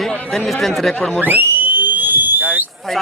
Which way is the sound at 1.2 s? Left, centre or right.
Right.